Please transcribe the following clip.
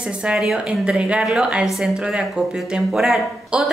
Necesario entregarlo al centro de acopio temporal.